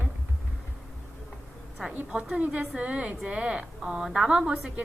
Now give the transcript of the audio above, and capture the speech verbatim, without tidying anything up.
자, 이 버튼 위젯은 이제 어, 나만 볼 수 있게.